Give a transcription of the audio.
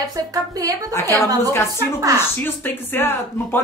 É pra você ficar bêbado mesmo. Aquela música Assino com X tem que ser. Não pode.